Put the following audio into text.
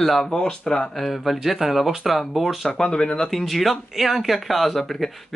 Nella vostra valigetta, nella vostra borsa quando ve ne andate in giro e anche a casa, perché vi